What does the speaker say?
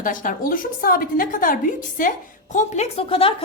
Arkadaşlar, oluşum sabiti ne kadar büyük ise kompleks o kadar